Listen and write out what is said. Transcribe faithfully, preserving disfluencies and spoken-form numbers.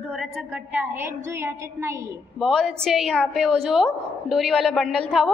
दोराचा गट्टा आहे जो ह्याच्यात नाहीये. बहुत अच्छे. यहाँ पे वो जो डोरी वाला बंडल था, वो.